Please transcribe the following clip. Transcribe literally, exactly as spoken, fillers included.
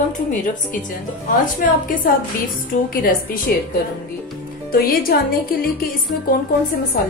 Welcome to Meerab's Kitchen. तो आज मैं आपके साथ बीफ स्टू की रेसिपी शेयर करूंगी। तो ये जानने के लिए कि इसमें कौन कौन से मसाले।